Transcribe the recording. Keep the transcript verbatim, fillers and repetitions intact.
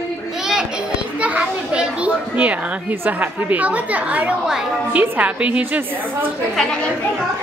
Yeah, he's the happy baby. Yeah, he's a happy baby. How about the other one? He's happy. He's just kind of angry.